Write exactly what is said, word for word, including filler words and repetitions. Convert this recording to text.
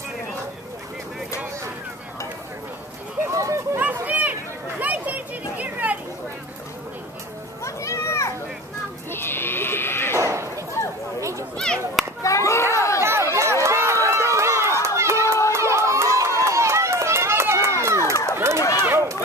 Pay attention and get ready.